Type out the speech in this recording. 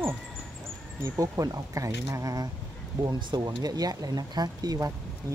มีผู้คนเอาไก่มาบวงสรวงเยอะแยะเลยนะคะ ที่วัดนี้